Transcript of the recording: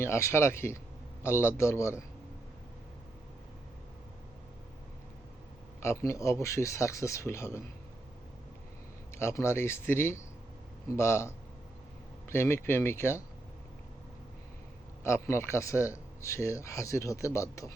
আশা রাখি আল্লাহর দরবারে আপনি অবশ্যই সাকসেসফুল হবেন। আপনার স্ত্রী বা প্রেমিক প্রেমিকা আপনার কাছে সে হাজির হতে বাধ্য।